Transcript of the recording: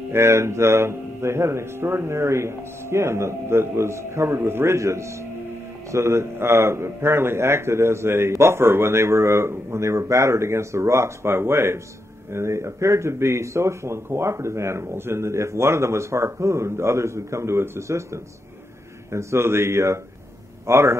And they had an extraordinary skin that was covered with ridges, so that apparently acted as a buffer when they were battered against the rocks by waves. And they appeared to be social and cooperative animals in that if one of them was harpooned, others would come to its assistance. And so the otter